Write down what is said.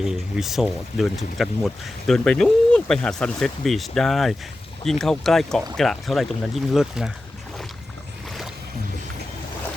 รีสอร์ทเดินถึงกันหมด เดินไปนู่นไปหาดซันเซ็ตบีชได้ ยิ่งเข้าใกล้เกาะกระเท่าไหร่ตรงนั้นยิ่งเลิศนะ